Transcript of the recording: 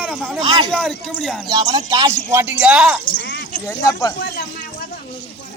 மனைவியா இருக்க முடியாது. எவனா காசு போட்டீங்க என்ன?